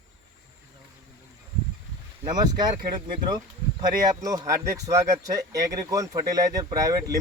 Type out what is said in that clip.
નમસ્કાર ખેડૂત મિત્રો, ફરી આપનું હાર્દિક સ્વાગત છે એગ્રીકોન ફર્ટિલાઇઝર પ્રાઇવેટ.